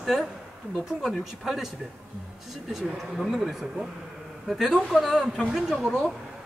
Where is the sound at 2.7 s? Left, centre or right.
Centre.